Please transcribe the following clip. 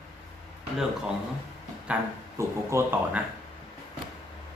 เรื่องของการปลูกโกโก้ต่อนะ